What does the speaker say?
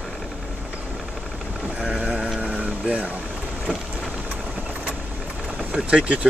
And down. It'll take you to